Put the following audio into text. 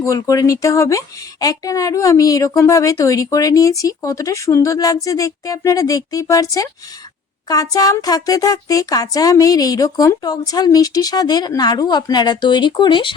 গোল করে নিতে হবে। একটা নাড়ু আমি এরকমভাবে তৈরি করে নিয়েছি, কতটা সুন্দর লাগছে দেখতে আপনারা দেখতেই পারছেন। কাঁচা আম থাকতে থাকতে কাঁচা আমের এইরকম টক ঝাল মিষ্টি স্বাদের নাড়ু আপনারা তৈরি করে।